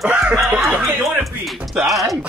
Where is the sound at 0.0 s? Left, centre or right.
Centre.